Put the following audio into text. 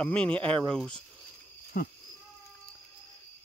Many arrows.